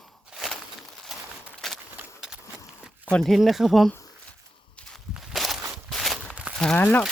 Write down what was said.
ก้อนหินนะครับผม หาเลาะ